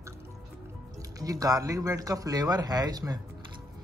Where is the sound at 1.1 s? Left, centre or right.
Centre.